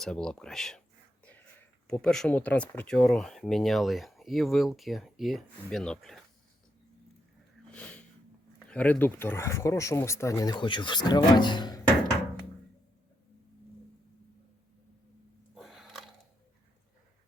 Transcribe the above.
Все було б краще. По першому транспортеру міняли і вилки, і біноклі. Редуктор в хорошому стані, не хочу вскривати.